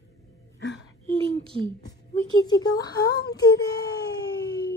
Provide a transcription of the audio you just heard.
Linky, we get to go home today.